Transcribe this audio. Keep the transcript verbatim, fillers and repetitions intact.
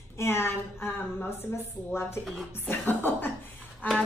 And um, most of us love to eat, so uh,